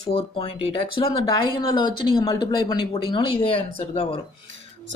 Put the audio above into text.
4.8. ஆக்சுவலாக அந்த டயகனலை வச்சு நீங்கள் மல்டிப்ளை பண்ணி போட்டிங்கனாலும் இதே ஆன்சர் தான் வரும்.